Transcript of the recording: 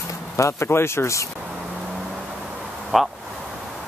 Not the glaciers. Wow.